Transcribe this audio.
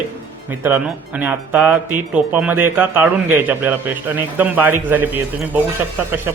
मित्रांनो. आणि आता ती टोपामध्ये एका काढून घ्यायची आपल्याला पेस्ट आणि एकदम बारीक झाली पाहिजे. तुम्ही बघू शकता कशा.